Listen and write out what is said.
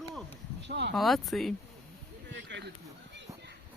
Молодцы.